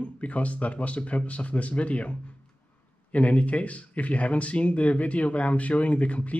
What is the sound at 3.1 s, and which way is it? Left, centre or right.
Speech, left.